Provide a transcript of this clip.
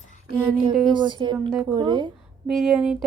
বিরিয়ানিটাকে বসালাম। দেখো বিরিয়ানিটা।